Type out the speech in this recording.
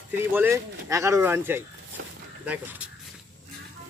3 বলে 11 রান চাই। দেখো।